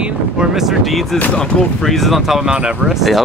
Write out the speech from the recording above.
Where Mr. Deeds' uncle freezes on top of Mount Everest. Yep.